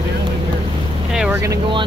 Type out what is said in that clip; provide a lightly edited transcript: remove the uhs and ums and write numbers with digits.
Okay, we're gonna go on.